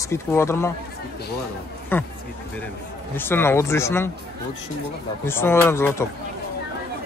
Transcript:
Skidka bolıp atır ma? Skidka boladı. Skidka beremiz. Neshe somnan? 33 mıń? 33 mıń boladı. Neshe somǵa beremiz lotok?